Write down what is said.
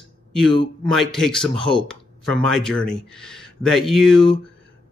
You might take some hope from my journey that you